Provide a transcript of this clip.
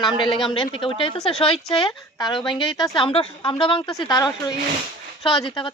আমরা লেগে আমরা এন থেকে উঠে দিতেছে স্ব ইচ্ছায়, তারাও ভেঙে দিতেছে, আমরা ভাঙতেছি, তারাও সহযোগিতা।